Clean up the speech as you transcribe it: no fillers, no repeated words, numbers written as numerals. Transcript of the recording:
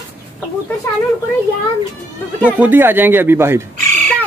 कबूतर शानू उनको ना यहाँ वो खुद ही आ जाएंगे अभी बाहर।